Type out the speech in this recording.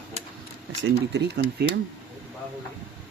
SNB3, confirm.